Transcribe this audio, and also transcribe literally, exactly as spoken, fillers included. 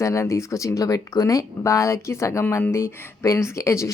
తీసుకొచ్చి ఇంట్లో పెట్టుకుని వాళ్ళకి సగం మంది పేరెంట్స్కి ఎడ్యుకేషన్.